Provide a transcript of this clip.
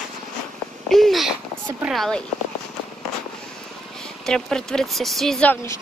Забрали її. Треба перетворитися в свій зовнішній.